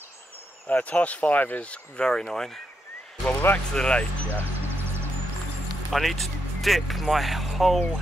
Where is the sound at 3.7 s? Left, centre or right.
Centre.